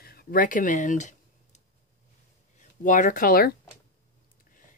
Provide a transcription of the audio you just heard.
Recommend watercolor.